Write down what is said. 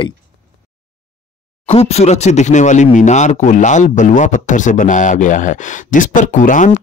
खूबसूरत सी दिखने वाली मीनार को लाल बलुआ पत्थर से बनाया गया है, जिस पर कुरान।